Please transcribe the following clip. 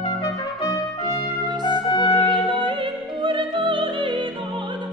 Pues soy la inmortalidad.